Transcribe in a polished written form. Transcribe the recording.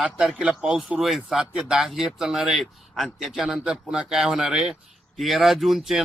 7 तारखेला पाऊस सुरू आहे, 7 ते 10 हे चालणार आहे. आणि त्याच्यानंतर पुन्हा काय होणार आहे, 13 जूनचे.